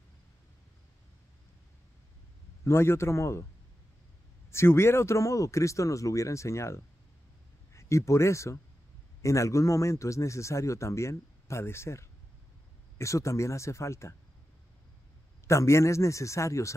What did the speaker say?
No hay otro modo. Si hubiera otro modo, Cristo nos lo hubiera enseñado. Y por eso, en algún momento es necesario también padecer. Eso también hace falta. También es necesario.